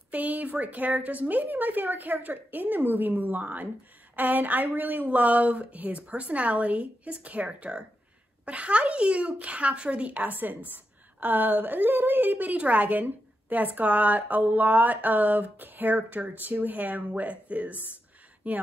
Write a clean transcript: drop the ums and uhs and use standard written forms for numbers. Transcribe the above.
favorite characters, maybe my favorite character in the movie Mulan. And I really love his personality, his character. But how do you capture the essence of a little itty bitty dragon that's got a lot of character to him with his,